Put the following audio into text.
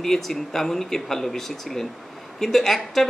দিয়ে চিন্তামণিকে ভালোবেসেছিলেন, কিন্তু একটা।